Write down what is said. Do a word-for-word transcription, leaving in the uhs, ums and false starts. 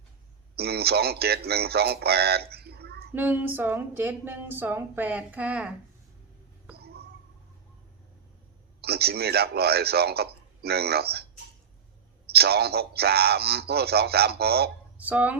หนึ่งสองเจ็ดหนึ่งสองแปด หนึ่งสองเจ็ดหนึ่งสองแปดค่ะ มันสิมีหลักร้อยสองกับหนึ่งเนาะสองหกสามโอ้สองสามหก สอง